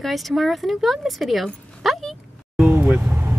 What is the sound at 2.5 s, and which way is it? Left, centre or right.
Vehicle, right.